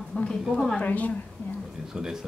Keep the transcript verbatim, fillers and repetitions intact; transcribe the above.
Okay, go home I remove. Pressure. Yeah. Okay, so there's a.